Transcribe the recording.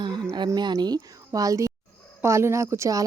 రమ్య అని. వాళ్ళు నాకు చాలా.